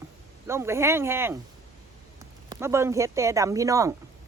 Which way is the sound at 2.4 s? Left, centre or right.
Centre.